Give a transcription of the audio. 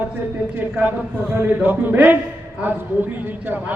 त्यांचे कागदपत्र, डॉक्युमेंट आज मोदीजींच्या.